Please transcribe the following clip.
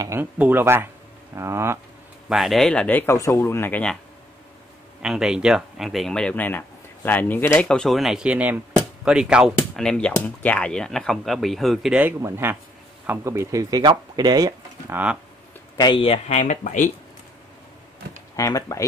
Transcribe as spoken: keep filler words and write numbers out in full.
Hãng Bulova. Đó. Và đế là đế cao su luôn nè cả nhà. Ăn tiền chưa? Ăn tiền mới được này nè. Là những cái đế cao su này khi anh em có đi câu, anh em giọng chà vậy đó, nó không có bị hư cái đế của mình ha, không có bị hư cái gốc cái đế đó. Đó. Cây hai mét bảy, hai mét bảy.